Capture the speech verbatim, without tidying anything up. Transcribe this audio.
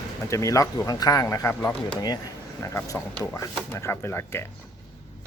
มันจะมีล็อกอยู่ข้างๆนะครับ ล็อกอยู่ตรงนี้นะครับสองตัวนะครับ เวลาแกะ